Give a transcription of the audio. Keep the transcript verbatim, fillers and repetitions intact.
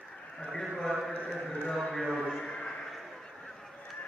Агенба Эль-Риза.